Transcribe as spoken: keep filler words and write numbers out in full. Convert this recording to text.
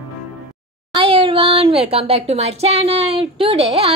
Hi everyone, welcome back to my channel. Today.